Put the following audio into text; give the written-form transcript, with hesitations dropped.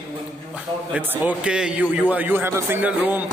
It's okay. You have a single room.